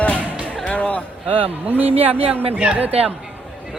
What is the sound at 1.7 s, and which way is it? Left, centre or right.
Speech, right.